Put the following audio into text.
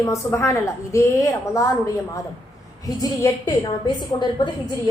சுபஹானல்லாஹ், இதே ரமலானுடைய மாதம் ஹிஜ்ரி 8, நம்ம பேசிக் கொண்டிருப்பது ஹிஜ்ரி.